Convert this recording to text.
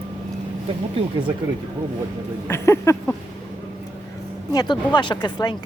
Так бутилки закриті, пробувати не дають. Ні, тут буває, що кисленьке.